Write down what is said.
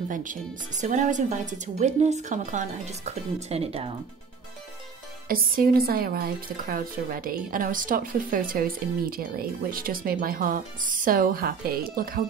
Conventions, so when I was invited to Widnes Comic Con, I just couldn't turn it down. As soon as I arrived, the crowds were ready, and I was stopped for photos immediately, which just made my heart so happy. Look how